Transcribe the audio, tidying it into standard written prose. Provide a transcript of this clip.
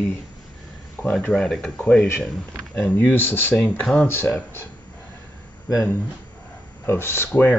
Quadratic equation and use the same concept then of squaring.